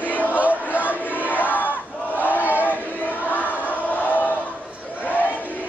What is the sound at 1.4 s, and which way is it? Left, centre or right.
Battle cry, left.